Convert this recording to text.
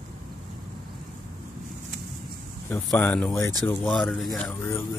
They'll find a way to the water. They got real good.